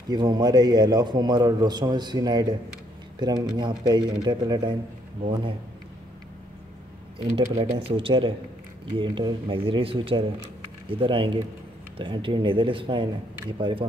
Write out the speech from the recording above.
ये वोमर है, ये L of vomer और रोस्ट्रम स्फीनॉइड है। फिर हम यहाँ पे ये इंटरपैलेटाइन बोन है, इंटरपैलेटाइन सूचर है, ये inter maxillary suture है। इधर आएंगे तो anterior nasal spine है, ये पायरिफॉर्म।